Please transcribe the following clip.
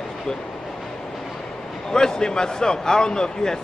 But personally, myself, I don't know if you had.